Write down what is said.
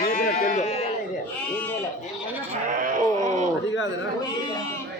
ఓ. అది కాదురా.